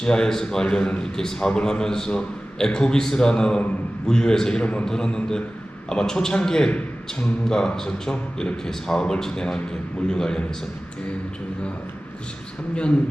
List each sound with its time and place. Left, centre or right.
0.0 s a man's voice: centre